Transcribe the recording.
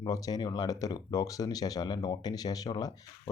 Block ചെയിനുള്ള അടുത്തൊരു ഡോക്സിന് ശേഷം അല്ലെങ്കിൽ നോട്ടിന് ശേഷമുള്ള.